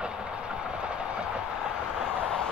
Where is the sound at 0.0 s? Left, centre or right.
Right.